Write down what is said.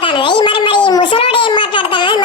మరి మరి ముసలోడు ఏం మాట్లాడతాను?